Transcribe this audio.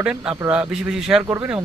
আপনারা বেশি বেশি শেয়ার করবেন এবং।